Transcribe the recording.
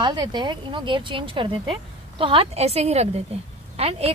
डाल देते हैं, गियर चेंज कर देते हैं, तो हाथ ऐसे ही रख देते हैं एंड एक।